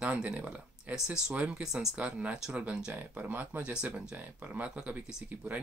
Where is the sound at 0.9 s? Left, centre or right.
Centre.